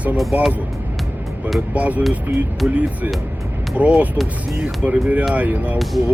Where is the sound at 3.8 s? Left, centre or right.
Right.